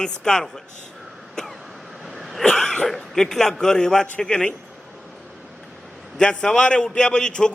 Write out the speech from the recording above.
સંસ્કાર હોય છે. કેટલા ઘર એવા છે કે નહીં, જ્યાં સવારે ઉઠ્યા પછી છોકરું